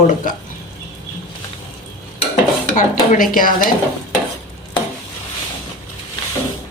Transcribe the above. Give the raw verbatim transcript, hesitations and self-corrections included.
കൊടുക്കാം. കട്ട പിടിക്കാതെ.